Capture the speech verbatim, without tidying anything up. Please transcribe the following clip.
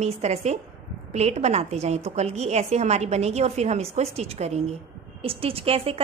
इस तरह से प्लेट बनाते जाएं। तो कलगी ऐसे हमारी बनेगी और फिर हम इसको स्टिच करेंगे। स्टिच कैसे कर